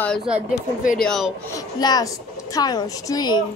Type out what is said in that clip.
Was a different video last time on stream.